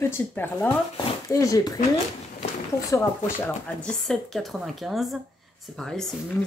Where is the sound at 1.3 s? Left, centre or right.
Left.